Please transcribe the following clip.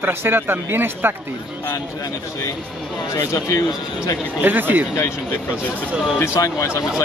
Trasera también es táctil. Es decir,